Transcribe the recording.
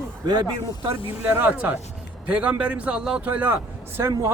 Veya bir muhtar birileri atar. Peygamberimize Allahu Teala sen